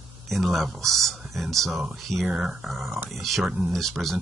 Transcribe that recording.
In levels. And so here, I'll shorten this presentation.